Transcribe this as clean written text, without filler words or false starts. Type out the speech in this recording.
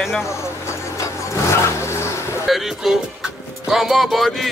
No. Eriko, comot body.